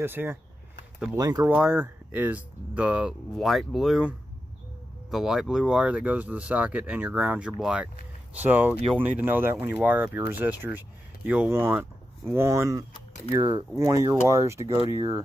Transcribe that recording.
This here, the blinker wire is the light blue wire that goes to the socket, and your ground's your black. So you'll need to know that when you wire up your resistors. You'll want one of your wires to go to your